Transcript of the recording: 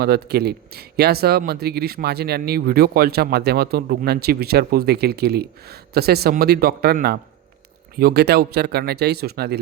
मदत केली. यासह मंत्री गिरीश महाजन यांनी व्हिडिओ कॉलच्या माध्यमातून रुग्णांची विचारपूस देखील केली. तसेच संबंधित डॉक्टरांना योग्य त्या उपचार करण्याच्याही सूचना दिल्या.